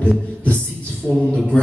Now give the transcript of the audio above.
The seeds fall on the ground.